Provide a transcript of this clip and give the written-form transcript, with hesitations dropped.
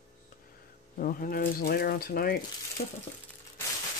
Well, who knows, later on tonight.